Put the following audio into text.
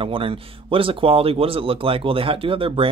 I'm wondering, what is the quality? What does it look like? Well, they do have their brand.